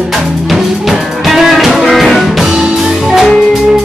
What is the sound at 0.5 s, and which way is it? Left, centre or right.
Music, centre.